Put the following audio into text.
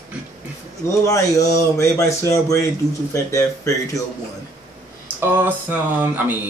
Look like everybody celebrated due to the fact that Fairy Tail won. Awesome. I mean,